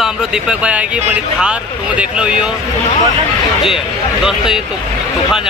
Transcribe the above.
हमरो दीपक भाई आएगी बड़ी थार तुम देख लो यो जे दोस्तों ये तूफान।